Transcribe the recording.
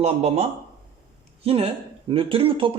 Lambama yine nötrümü toprak.